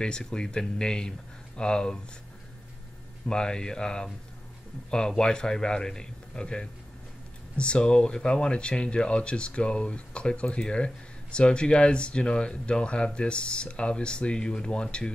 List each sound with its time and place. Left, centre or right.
0.0 s a man's voice: centre
3.3 s a man's voice: centre